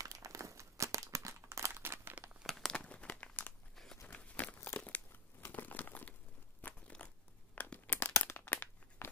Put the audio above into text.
(no speech)